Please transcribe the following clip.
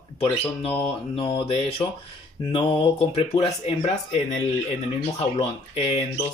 Por eso no, de hecho, no compré puras hembras en el mismo jaulón. En dos.